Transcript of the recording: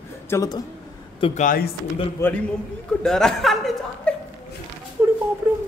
चलो तो गाइस उधर बड़ी मम्मी को डराने जा रहे हैं। अरे बाप रे।